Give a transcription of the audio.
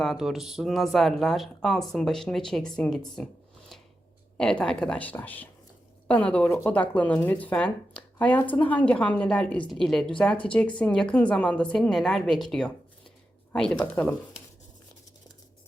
Daha doğrusu nazarlar alsın başını ve çeksin gitsin. Evet arkadaşlar. Bana doğru odaklanın lütfen. Hayatını hangi hamleler ile düzelteceksin? Yakın zamanda seni neler bekliyor? Haydi bakalım.